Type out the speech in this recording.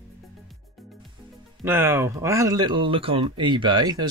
Now, I had a little look on eBay.